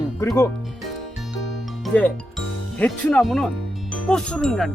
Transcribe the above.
그리고 이제 대추나무는 꽃수름이라는.